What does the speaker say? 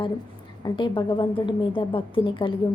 అంటే భగవంతుడి మీద భక్తిని కలిగి.